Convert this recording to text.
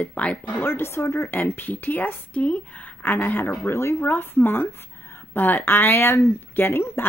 Bipolar disorder and PTSD, and I had a really rough month, but I am getting better.